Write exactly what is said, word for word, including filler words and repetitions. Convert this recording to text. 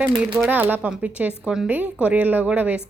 మీరు కూడా అలా పంపించేసుకోండి, కొరియర్లో కూడా వేసుకో.